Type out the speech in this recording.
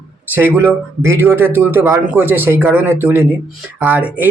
সেইগুলো ভিডিওতে তুলতে বারণ করেছে, সেই কারণে তুলিনি। আর এই।